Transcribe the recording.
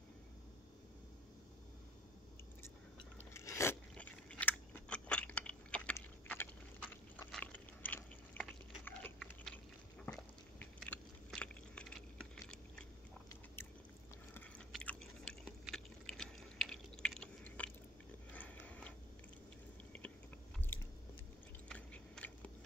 (no speech)